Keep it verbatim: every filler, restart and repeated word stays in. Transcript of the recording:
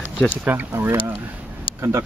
Jessica, our uh, conductor.